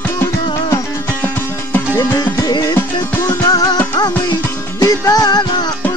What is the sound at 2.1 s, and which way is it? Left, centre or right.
Music, left.